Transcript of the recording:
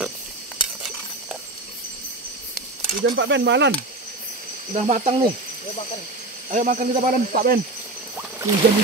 Hujan Pak Ben, malan. Udah matang nih. Ayo makan. Ayo makan kita malam Pak Ben. Hujan.